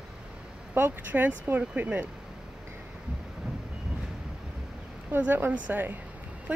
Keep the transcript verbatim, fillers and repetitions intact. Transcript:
Bulk transport equipment. What does that one say?